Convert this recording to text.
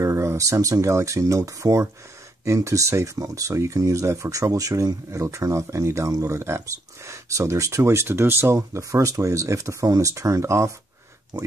Your Samsung Galaxy Note 4 into safe mode. So you can use that for troubleshooting. It'll turn off any downloaded apps. So there's two ways to do so. The first way is if the phone is turned off, what